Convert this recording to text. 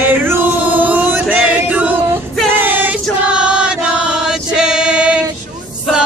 Ru derdu te chana chek.